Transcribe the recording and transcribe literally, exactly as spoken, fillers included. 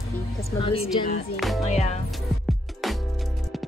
Because Magoo's Gen Z. Oh yeah.